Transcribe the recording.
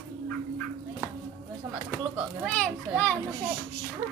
Sama cekluk kok. Weh, weh.